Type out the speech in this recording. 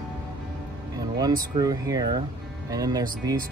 And one screw here, and then there's these